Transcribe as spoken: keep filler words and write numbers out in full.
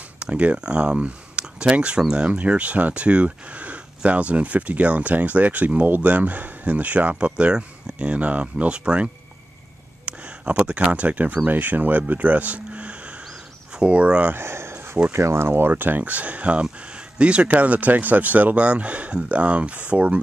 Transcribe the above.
I get um, tanks from them. Here's uh, two thousand fifty gallon tanks. They actually mold them in the shop up there in uh, Mill Spring. I'll put the contact information, web address for, uh, for Carolina Water Tanks. Um, these are kind of the tanks I've settled on um, for.